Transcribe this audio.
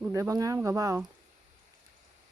ลูกใดบ่งามก็บ่เอา